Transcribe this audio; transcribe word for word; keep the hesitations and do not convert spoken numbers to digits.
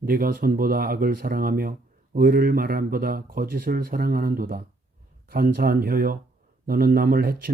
네가 선보다 악을 사랑하며 의를 말함보다 거짓을 사랑하는도다. 간사한 혀여, 너는 남을 해치는